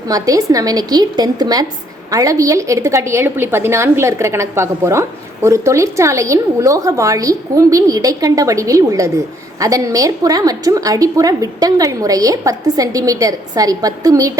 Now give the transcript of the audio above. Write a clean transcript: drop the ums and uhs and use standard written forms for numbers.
மாத்தேஸ். நம்ம இன்னைக்கு 10th maths அளவியல் எடுத்துக்காட்டு 7.14 இருக்கிற கணக்கு பார்க்க போகிறோம். ஒரு தொழிற்சாலையின் உலோக வாளி கூம்பின் இடைக்கண்ட வடிவில் உள்ளது. அதன் மேற்புற மற்றும் அடிப்புற விட்டங்கள் முறையே 10 மீட்டர்.